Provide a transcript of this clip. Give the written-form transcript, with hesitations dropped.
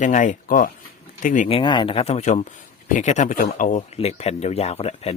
ยังไงก็เทคนิคง่ายๆนะครับท่านผู้ชมเพียงแค่ท่านผู้ชมเอาเหล็กแผ่นยาวๆก็ได้แผ่น